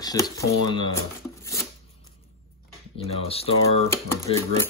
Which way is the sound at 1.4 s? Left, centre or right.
Centre.